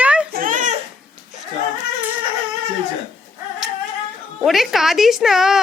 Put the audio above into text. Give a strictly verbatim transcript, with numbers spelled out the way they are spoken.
ওরে কাঁদিস না।